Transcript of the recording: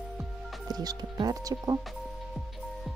Трішки перчику.